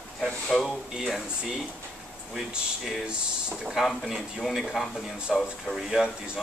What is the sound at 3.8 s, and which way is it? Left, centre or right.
Speech, centre.